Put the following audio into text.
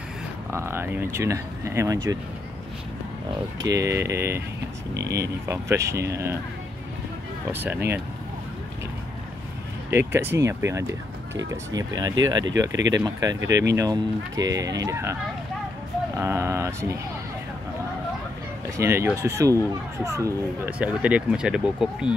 Ni Mancun lah. Ni Mancun. Okey, kat sini ni Farm Freshnya kawasan kan. Okey. Dekat sini apa yang ada? Okey, kat sini apa yang ada? Ada juga kedai-kedai makan, kedai minum. Okey, ni dia ha. Sini. Kat sini ada jual susu. Susu. Kat sini aku tadi aku macam ada bau kopi.